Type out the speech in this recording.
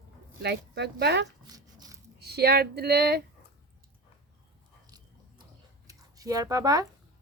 Like পাকবা, share দিলে share পাবা।